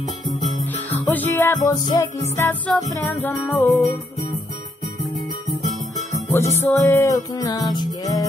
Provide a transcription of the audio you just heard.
Hoje é você que está sofrendo, amor. Hoje sou eu que não te quero.